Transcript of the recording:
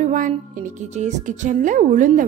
everyone, இன்னைக்கு ஜேஸ் கிச்சனில் உளுந்த